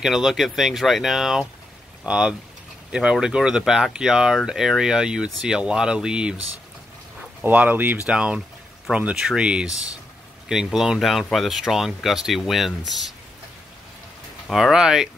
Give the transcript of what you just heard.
Gonna look at things right now. If I were to go to the backyard area, you would see a lot of leaves. A lot of leaves down from the trees, getting blown down by the strong gusty winds. All right.